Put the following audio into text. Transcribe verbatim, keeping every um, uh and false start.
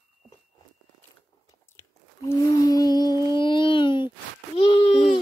Mm.